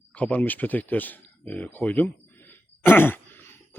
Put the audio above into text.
Kabarmış petekler koydum.